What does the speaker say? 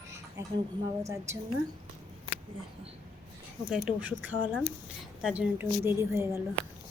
এখন ঘুমাবো তার জন্য। দেখো ওকে একটু ওষুধ খাওয়ালাম, তার জন্য একটু দেরি হয়ে গেল।